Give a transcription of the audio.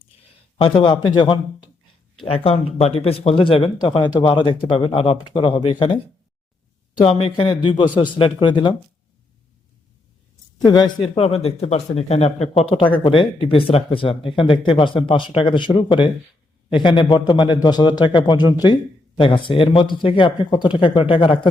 হয়তোবা আপনি যখন অ্যাকাউন্ট বা ডিপিএস খুলতে যাবেন তখন হয়তো আরও দেখতে পাবেন, আরও আপলোড করা হবে এখানে। তো আমি এখানে 2 বছর সিলেক্ট করে দিলাম। তো গাইস, এরপর আপনি দেখতে পাচ্ছেন এখানে আপনি কত টাকা করে ডিপিএস রাখতে চান। এখানে দেখতে পাচ্ছেন 500 টাকাতে শুরু করে এখানে বর্তমানে 10,000 টাকা পর্যন্তই দেখাচ্ছে। এর মধ্যে থেকে আপনি কত টাকা করে টাকা রাখতে